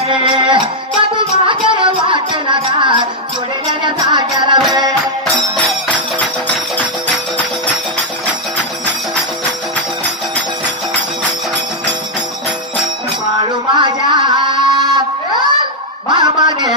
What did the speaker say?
तू माझ्या वाट लागा सोडलेल्या जाग्याला बाळू माझ्या मामाने.